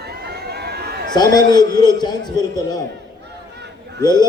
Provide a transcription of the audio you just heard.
ಸಾಮಾನ್ಯವಾಗಿ hero chance ಬರುತ್ತಲ್ಲ ಎಲ್ಲ.